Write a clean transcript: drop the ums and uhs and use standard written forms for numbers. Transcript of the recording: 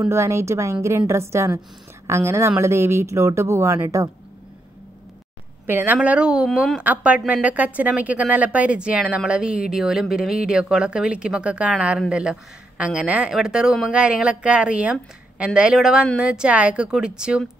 കൊണ്ടുപോകാനായിട്ട് ഭയങ്കര ഇൻട്രസ്റ്റാണ്. അങ്ങനെ നമ്മൾ ദേ വീട്ടിലോട്ട് പോവാണ് കേട്ടോ. പിന്നെ നമ്മളെ റൂമും അപ്പാർട്ട്മെൻറ്റൊക്കെ അച്ഛനമ്മയ്ക്കൊക്കെ നല്ല പരിചയമാണ്. നമ്മളെ വീഡിയോയിലും പിന്നെ വീഡിയോ കോളൊക്കെ വിളിക്കുമ്പോൾ കാണാറുണ്ടല്ലോ. അങ്ങനെ ഇവിടുത്തെ റൂമും കാര്യങ്ങളൊക്കെ അറിയാം. എന്തായാലും ഇവിടെ വന്ന് ചായയൊക്കെ കുടിച്ചു.